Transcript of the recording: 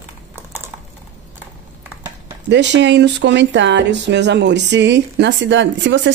Deixem aí nos comentários, meus amores, se na cidade, se vocês